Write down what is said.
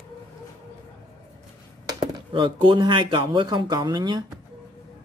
Rồi cool 2 cộng với 0 cộng nữa nhé.